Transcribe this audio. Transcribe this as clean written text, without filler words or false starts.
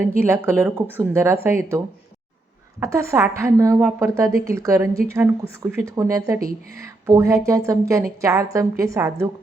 करंजीला colour खूप सुंदर असा येतो. आता साठा न वापरता देखील करंजी छान खुसखुशीत होण्यासाठी पोह्याच्या चमच्याने 4 चमचे साजूक.